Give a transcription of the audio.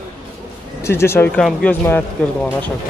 Тиҷа шави кам гӯз, ман гирдона шав.